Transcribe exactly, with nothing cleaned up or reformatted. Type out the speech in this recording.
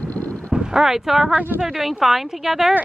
All right, so our horses are doing fine together.